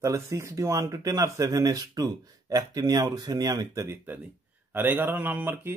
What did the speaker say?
তাহলে 6d 1 2 10 আর 7s2, actinium, ruthenium ইত্যাদি ইত্যাদি। আর 11 নম্বর কি?